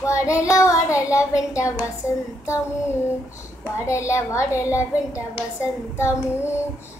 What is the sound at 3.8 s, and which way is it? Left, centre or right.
Child singing, left.